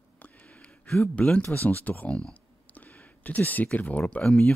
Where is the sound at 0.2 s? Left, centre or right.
Left.